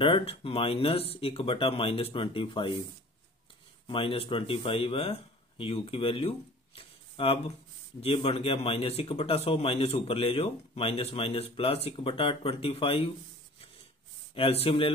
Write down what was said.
100 minus 1 बटा -25, -25 है u की वैल्यू। अब ये बन गया -1/100, माइनस ऊपर ले जाओ, minus minus plus 1/25, LCM ले।